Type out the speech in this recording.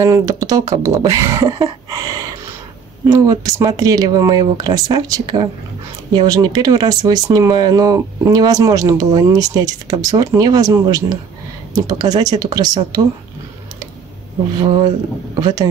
Наверное, до потолка была бы. Ну вот, посмотрели вы моего красавчика. Я уже не первый раз его снимаю, но невозможно было не снять этот обзор. Невозможно не показать эту красоту в этом.